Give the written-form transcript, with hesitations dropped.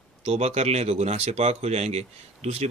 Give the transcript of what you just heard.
तौबा कर लें तो गुनाह से पाक हो जाएंगे। दूसरी।